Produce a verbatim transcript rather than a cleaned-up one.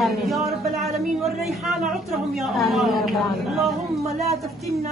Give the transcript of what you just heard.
يا رب العالمين، والريحان عطرهم يا الله. اللهم لا تفتنا.